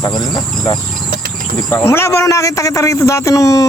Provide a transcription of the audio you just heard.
Tagal na. Last. Hindi pa ako. Mula ba nung nakita kita rito dati nung